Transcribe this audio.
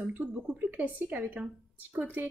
Somme toute beaucoup plus classique avec un petit côté.